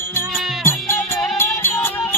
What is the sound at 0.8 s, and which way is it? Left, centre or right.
Music, left.